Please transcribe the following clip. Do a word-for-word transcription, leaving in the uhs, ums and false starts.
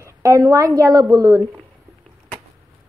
And one yellow balloon.